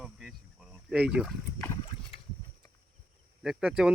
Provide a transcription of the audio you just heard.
এই যে দেখতে পাচ্ছ।